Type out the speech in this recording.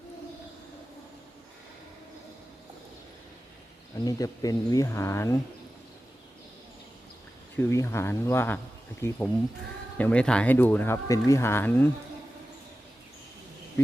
อันนี้จะเป็นวิหาร ชื่อวิหารว่าเมื่อกี้ผมยังไม่ได้ถ่ายให้ดูนะครับ เป็นวิหาร